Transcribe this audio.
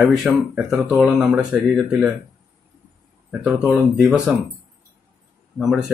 വിഷം എത്രത്തോളം നമ്മുടെ ശരീരത്തിൽ എത്രത്തോളം ദിവസം നമ്മുടെ